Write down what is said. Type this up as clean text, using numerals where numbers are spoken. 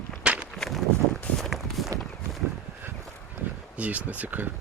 Дійсно цікаві.